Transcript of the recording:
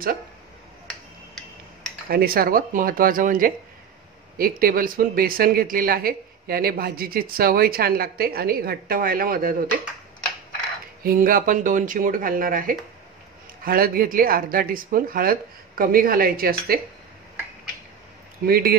आणि सर्वात महत्त्वाचं म्हणजे 1 टेबलस्पून बेसन घेतलेलं आहे. याने भाजीची चवही छान लागते आणि घट्ट व्हायला मदत होते. हिंग आपण 2 चिमूट घालणार आहे. हळद घेतली अर्धा टीस्पून, हळद कमी घालायची असते. मीठ.